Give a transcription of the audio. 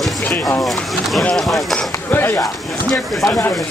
Venga.